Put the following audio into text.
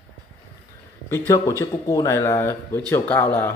Kích thước của chiếc Cuckoo này là với chiều cao là